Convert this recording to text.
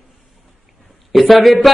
Il ne savait pas.